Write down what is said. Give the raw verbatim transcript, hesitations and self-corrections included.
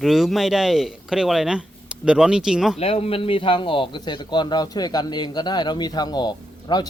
หรือไม่ได้เขาเรียกว่าอะไรนะ เดือดร้อนจริงๆเนาะ แล้วมันมีทางออกเกษตรกรเราช่วยกันเองก็ได้ เรามีทางออกเรา